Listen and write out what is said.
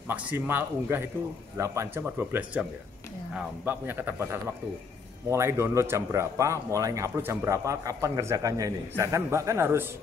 Maksimal unggah itu 8 jam atau 12 jam ya. Ya. Nah, Mbak punya keterbatasan waktu. Mulai download jam berapa, mulai ngupload jam berapa, kapan ngerjakannya ini. Sedangkan Mbak kan harus